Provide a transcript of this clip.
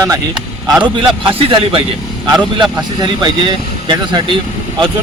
नाही. आरोपीला फाशी झाली पाहिजे, आरोपीला फाशी झाली पाहिजे. त्याच्यासाठी अजून.